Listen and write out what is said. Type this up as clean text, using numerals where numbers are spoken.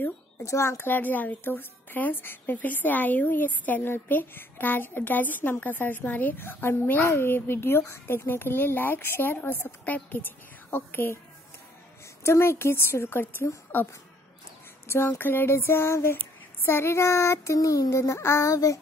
जो आंख लड़ जावे। तो फ्रेंड्स, मैं फिर से आई हूँ इस चैनल पे, राजेश नाम का सर्च मारिए और मेरा ये वीडियो देखने के लिए लाइक, शेयर और सब्सक्राइब कीजिए। ओके, जो मैं गीत शुरू करती हूँ अब। जो आंख लड़ जावे सारी रात नींद न आवे।